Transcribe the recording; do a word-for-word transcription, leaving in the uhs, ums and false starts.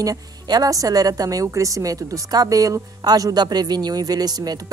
Ela acelera também o crescimento dos cabelos, ajuda a prevenir o envelhecimento.